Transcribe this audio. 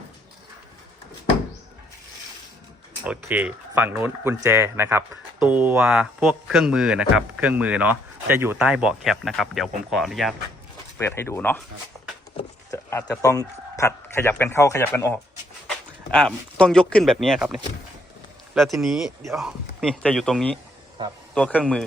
โอเค ฝั่งนู้นกุญแจนะครับ ตัวพวกเครื่องมือนะครับ เครื่องมือเนาะจะอยู่ใต้เบาะแคปนะครับ เดี๋ยวผมขออนุญาตเปิดให้ดูเนาะ อาจจะต้องผัดขยับกันเข้าขยับกันออก ต้องยกขึ้นแบบนี้ครับนี่ แล้วทีนี้เดี๋ยวนี่จะอยู่ตรงนี้ ครับ ตัวเครื่องมือ